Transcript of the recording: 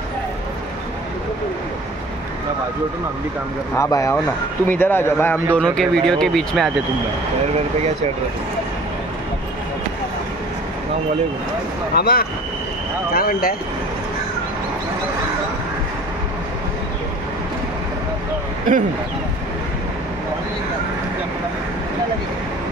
बाजू हटो ना, हम भी काम कर. हाँ भाई, आओ ना, तुम इधर आ जाओ भाई, हम दोनों के वीडियो के बीच में आते तुम भाई. पैर वैर पे क्या चढ़ रहे थे? वालेकुम. मामा, काय म्हणताय?